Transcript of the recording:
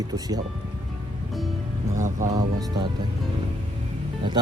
Ito siya, oh. Nakakaawa si tatay.